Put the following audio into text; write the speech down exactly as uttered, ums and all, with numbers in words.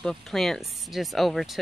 Of plants just overtook.